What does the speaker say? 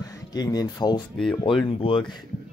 Gegen den VfB Oldenburg.